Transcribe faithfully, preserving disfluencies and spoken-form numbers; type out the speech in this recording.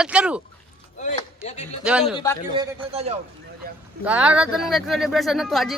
કરું દેવાંશુ. તો આ રાતનું એક સેલિબ્રેશન હતું. આજે.